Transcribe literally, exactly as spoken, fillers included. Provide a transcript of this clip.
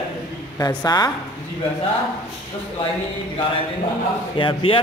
Basah. Cuci basah, terus setelah ini dikaretin. Ya, biar.